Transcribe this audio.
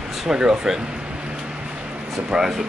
This is my girlfriend. Surprise with